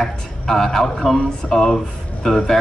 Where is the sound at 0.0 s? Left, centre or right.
Centre.